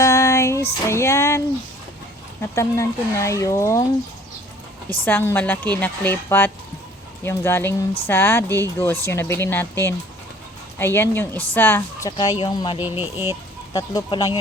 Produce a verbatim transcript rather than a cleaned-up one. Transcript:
Guys, ayan. Natamnan ko na yung isang malaki na clay pot. Yung galing sa Digos, yung nabili natin. Ayan yung isa, tsaka yung maliliit. Tatlo pa lang yung